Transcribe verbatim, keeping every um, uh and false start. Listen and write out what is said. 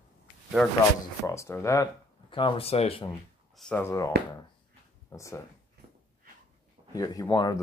Derek Bowles is a fraudster. That conversation says it all, man. That's it. He, he wanted the